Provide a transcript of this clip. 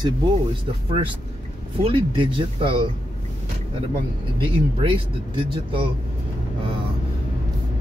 Cebu is the first fully digital, ano bang, they embrace the digital.